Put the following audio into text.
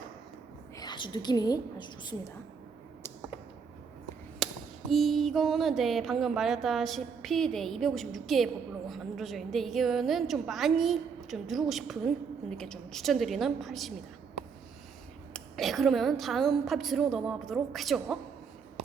네, 아주 느낌이 아주 좋습니다. 이거는 네, 방금 말했다시피 네, 256개의 버블로 만들어져 있는데 이거는 좀 많이 좀 누르고 싶은 분들께 좀 추천드리는 pop it입니다. 네, 그러면 다음 pop it으로 넘어가 보도록 하죠.